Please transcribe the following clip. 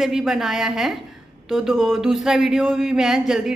भी बनाया है, तो दूसरा वीडियो भी मैं जल्दी।